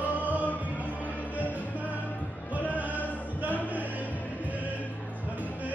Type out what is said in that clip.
دل من پر از غمه.